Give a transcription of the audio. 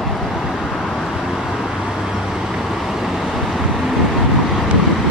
(no speech)